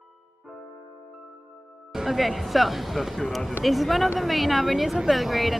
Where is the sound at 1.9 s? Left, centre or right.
Centre.